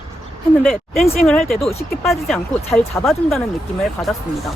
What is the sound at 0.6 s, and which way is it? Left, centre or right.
Speech, centre.